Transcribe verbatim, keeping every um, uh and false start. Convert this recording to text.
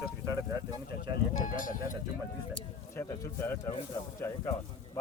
છત્રીસ, સાડત્રીસ, આડત્રીસ, ઓગણચાલીસ, ચાલીસ, એકચાલીસ, બેતાલીસ, તેતાલીસ, ચુમ્માલીસ, પિસ્તાલીસ, છેતાલીસ, સુડતાલીસ, અડતાલીસ, ઓગણપચાસ, પચાસ, એકાવન.